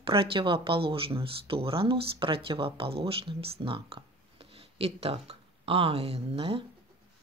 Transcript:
В противоположную сторону с противоположным знаком. Итак, АН.